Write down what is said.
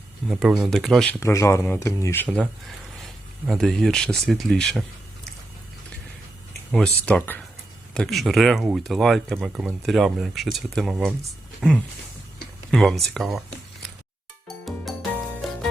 Напевно, де краще прожарено, темніше, да? А де гірше, світліше. Ось так. Так що реагуйте лайками, коментарями, якщо ця тема вам цікава.